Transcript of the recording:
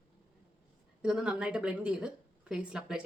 ഇതൊന്ന് നന്നായിട്ട് ബ്ലെൻഡ് ചെയ്ത് ഫേസിൽ അപ്ലൈ.